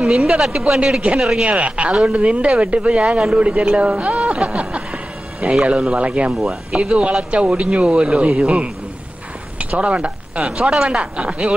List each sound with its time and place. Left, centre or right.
0.1 s speech: centre
1.4 s speech: right
6.3 s speech: centre
6.8 s speech: right
9.6 s speech: right
10.4 s speech: centre